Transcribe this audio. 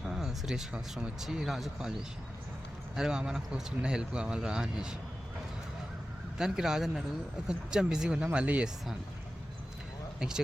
సురేష్కి అవసరం వచ్చి రాజు కాల్ చేసి, అరే మామ నాకు చిన్న హెల్ప్ కావాలరా అనేసి. దానికి రాజు అన్నాడు, కొంచెం బిజీగా ఉన్నా మళ్ళీ చేస్తాను. నెక్స్ట్.